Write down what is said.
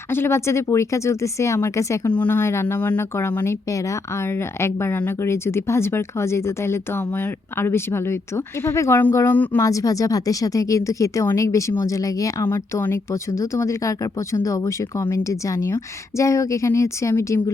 আসলে বাচ্চাদের পরীক্ষা চলতেছে, আমার কাছে এখন মনে হয় রান্না বান্না করা মানেই প্যারা। আর একবার রান্না করে যদি পাঁচবার খাওয়া যেত তাহলে তো আমার আরও বেশি ভালো হতো। এভাবে গরম গরম মাছ ভাজা ভাতের সাথে কিন্তু খেতে অনেক বেশি মজা লাগে, আমার তো অনেক পছন্দ। তোমাদের কার কার পছন্দ অবশ্যই কমেন্টে জানিও। যাই হোক, এখানে হচ্ছে আমি ডিমগুলো